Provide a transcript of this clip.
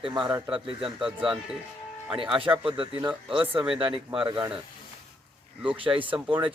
ते महाराष्ट्रातली जनता जाणते आणि अशा पद्धतीनं असंवैधानिक मार्गानं लोकशाही संपवण्याची.